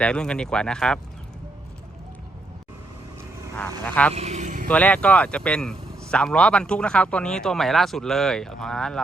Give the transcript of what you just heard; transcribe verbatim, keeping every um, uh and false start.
แต่รุ่นกันดีกว่านะครับ อ่านะครับ ตัวแรกก็จะเป็นสามล้อบรรทุกนะครับ ตัวนี้ตัวใหม่ล่าสุดเลยเพราะฉะนั้นเรา